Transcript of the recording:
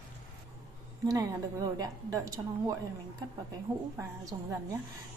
Như này là được rồi đấy ạ. Đợi cho nó nguội rồi mình cất vào cái hũ và dùng dần nhé.